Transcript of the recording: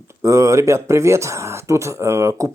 Ребят, привет. Тут купив.